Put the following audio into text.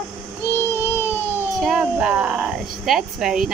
Shabash, that's very nice.